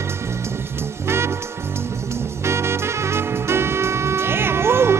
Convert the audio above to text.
Yeah, woo.